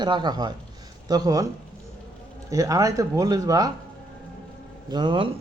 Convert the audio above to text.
রাখা হয়, তখন এর আড়াইতে ভোল্টেজ বা যখন।